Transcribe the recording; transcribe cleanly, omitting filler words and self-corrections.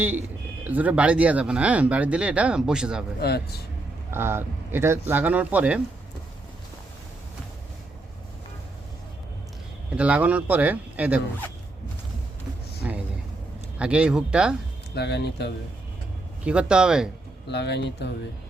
জোরে বাড়ি দেওয়া যাবে না, হ্যাঁ, বাড়ি দিলে এটা বসে যাবে। আচ্ছা। আর এটা লাগানোর পরে এই দেখো, এই যে আগে এই হুকটা লাগাই নিতে হবে। কি করতে হবে? লাগাই নিতে হবে।